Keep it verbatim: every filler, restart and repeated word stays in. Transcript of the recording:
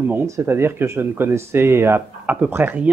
Le monde, c'est-à-dire que je ne connaissais à, à peu près rien.